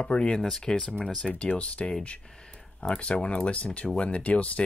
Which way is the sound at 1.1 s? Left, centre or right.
Left.